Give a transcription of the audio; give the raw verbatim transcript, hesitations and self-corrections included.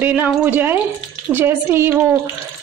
ना हो जाए। जैसे ही वो।